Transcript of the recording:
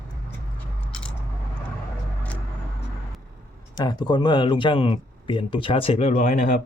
ทุกคนเมื่อลุงช่างเปลี่ยนตู้ชาร์จเสร็จเรียบร้อยนะครับ